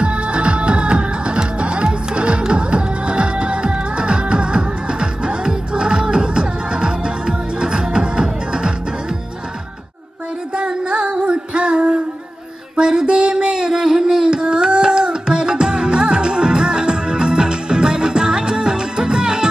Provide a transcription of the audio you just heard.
पर्दा ना उठा, पर्दे में रहने दो, पर्दा ना उठा, पर्दा जो उठ गया।